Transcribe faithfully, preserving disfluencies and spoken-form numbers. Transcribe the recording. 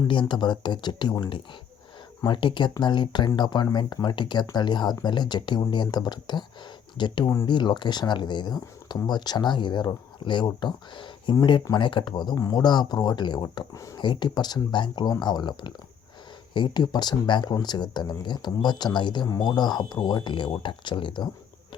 ಉಂಡಿ ಅಂತ ಬರುತ್ತೆ ಜಟ್ಟಿ ಉಂಡಿ. ಮಲ್ಟಿಕ್ಯಾತ್ನಳ್ಳಿ ಟ್ರೆಂಡ್ ಅಪಾರ್ಟ್ಮೆಂಟ್ ಮಲ್ಟಿಕ್ಯಾತ್ನಳ್ಳಿ ಆದಮೇಲೆ ಜಟ್ಟಿ ಉಂಡಿ ಅಂತ ಬರುತ್ತೆ. ಜಟ್ಟಿ ಉಂಡಿ ಲೊಕೇಶನಲ್ಲಿದೆ ಇದು. ತುಂಬ ಚೆನ್ನಾಗಿದೆ ಲೇಔಟು. ಇಮ್ಮಿಡಿಯೇಟ್ ಮನೆ ಕಟ್ಬೋದು. MUDA approved layout. Eighty percent bank loan available. Eighty percent bank loan ಸಿಗುತ್ತೆ ನಿಮಗೆ. ತುಂಬ ಚೆನ್ನಾಗಿದೆ. ಮೂಡಾ approved layout actually ಇದು.